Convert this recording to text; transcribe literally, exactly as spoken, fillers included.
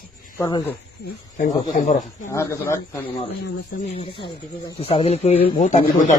তোর ফ্যান কো ফ্যান কো ফ্যান বড়। আমার কাছে রাখ, আমার। আমার স্বামী আমার ছাড় দিবে। তুই সারা দিলে তুই বহুত আগে।